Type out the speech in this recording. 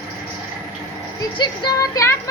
ती चिक जवळ ती आत.